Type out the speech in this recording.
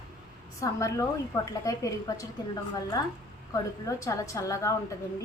సమ్మర్లో ఈ పొట్లకాయ పెరుగు పచ్చడి తినడం వల్ల కడుపులో చాలా చల్లగా ఉంటుందండి.